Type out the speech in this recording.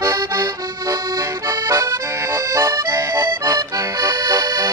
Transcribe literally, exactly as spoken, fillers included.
(no speech)